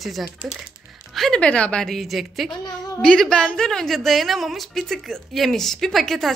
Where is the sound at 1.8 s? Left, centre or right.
Centre.